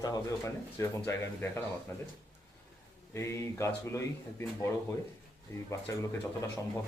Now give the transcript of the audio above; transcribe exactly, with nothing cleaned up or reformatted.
হবে ওখানে, সেরকম জায়গা আমি দেখালাম আপনাদের। এই গাছগুলোই একদিন বড় হয়ে এই বাচ্চাগুলোকে যতটা সম্ভব।